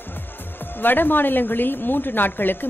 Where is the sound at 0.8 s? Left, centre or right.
Left.